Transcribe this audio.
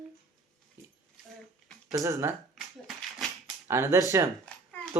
तसंच ना? आणि दर्शन.